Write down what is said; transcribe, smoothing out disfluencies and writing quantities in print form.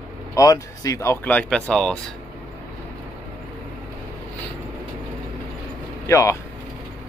Und sieht auch gleich besser aus. Ja.